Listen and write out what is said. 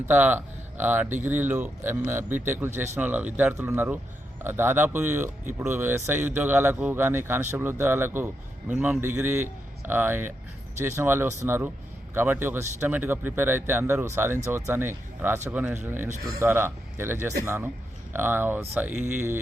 అంతా డిగ్రీలు, బీటెక్లు చేసిన వాళ్ళ విద్యార్థులు ఉన్నారు. దాదాపు ఇప్పుడు ఎస్ఐ ఉద్యోగాలకు కానీ కానిస్టేబుల్ ఉద్యోగాలకు మినిమం డిగ్రీ చేసిన వాళ్ళే వస్తున్నారు. కాబట్టి ఒక సిస్టమేటిక్గా ప్రిపేర్ అయితే అందరూ సాధించవచ్చని రాష్ట్ర ఇన్స్టిట్యూట్ ద్వారా తెలియజేస్తున్నాను. ఈ